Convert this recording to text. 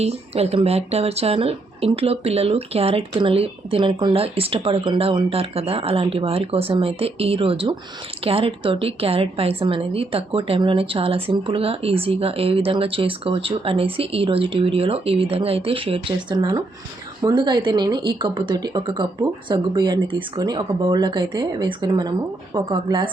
Welcome back to our channel. ఇంట్లో పిల్లలు carrot తినకుండా ఇష్టపడకుండా ఉంటారు కదా, అలాంటి వారి కోసం అయితే ఈరోజు క్యారెట్ తోటి క్యారెట్ పాయసం అనేది తక్కువ టైంలోనే చాలా సింపుల్గా ఈజీగా ఏ విధంగా చేసుకోవచ్చు అనేసి ఈరోజు వీడియోలో ఈ విధంగా అయితే షేర్ చేస్తున్నాను. ముందుగా అయితే నేను ఈ కప్పుతోటి ఒక కప్పు సగ్గుబియ్యాన్ని తీసుకొని ఒక బౌల్లోకి అయితే వేసుకొని మనము ఒక గ్లాస్.